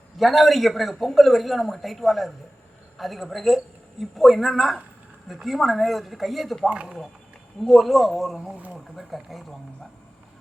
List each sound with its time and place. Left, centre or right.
0.2 s a man's voice: centre
6.7 s speech: right
7.7 s a man's voice: centre